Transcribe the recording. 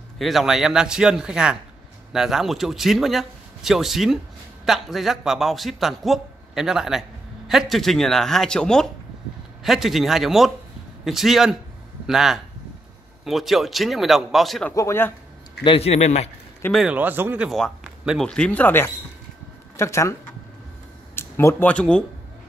Thì cái dòng này em đang tri ân khách hàng là giá 1,9 triệu bác nhá. 1,9 triệu tặng dây rắc và bao ship toàn quốc. Em nhắc lại này, hết chương trình này là 2,1 triệu. Hết chương trình 2,1 triệu. Nhưng tri ân là 1.900.000 đồng bao ship toàn quốc bác nhá. Đây chính là bên mạch. Cái bên này nó giống như cái vỏ, bên màu tím rất là đẹp, chắc chắn. Một bo trung ú.